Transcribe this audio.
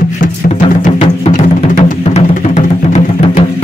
(no speech)